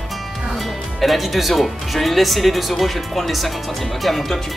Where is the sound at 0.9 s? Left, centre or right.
Centre.